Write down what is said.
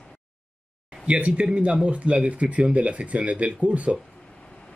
Y así terminamos la descripción de las secciones del curso.